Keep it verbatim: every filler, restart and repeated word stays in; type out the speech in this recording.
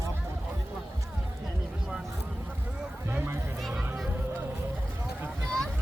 แหไม่ก็ได้หลายอยู่